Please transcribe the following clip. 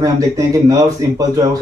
हम देखते हैं कि नर्व्स इंपल्स जो है वो।